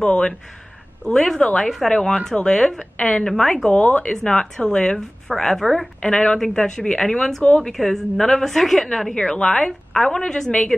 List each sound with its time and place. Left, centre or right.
0.0 s speech: left
1.0 s speech: centre
3.0 s a woman's voice: left
3.7 s speech: left
4.1 s speech: centre
5.9 s speech: centre
9.1 s speech: centre
10.7 s a woman's voice: centre